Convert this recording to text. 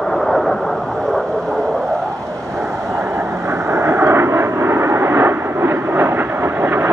(no speech)